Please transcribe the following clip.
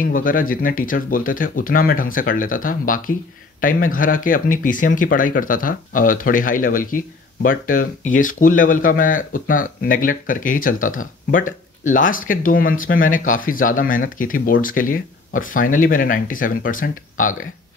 वगैरह जितने टीचर्स बोलते थे उतना मैं ढंग से कर लेता था। बाकी टाइम मैं घर आके अपनी पीसीएम की पढ़ाई करता था, थोड़ी हाई लेवल की, बट ये स्कूल लेवल का मैं उतना नेग्लेक्ट करके ही चलता था। बट लास्ट के 2 मंथ्स में मैंने काफ़ी ज़्यादा मेहनत की थी बोर्ड्स के लिए और फाइनली मेरे 97% आ गए।